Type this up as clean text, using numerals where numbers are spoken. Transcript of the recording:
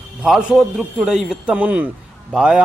భాషోద్రుక్తుడై విత్తమున్.